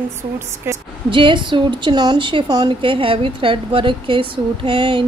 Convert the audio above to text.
Suits के। ये suit chinon chiffon के heavy thread work के सूट हैं।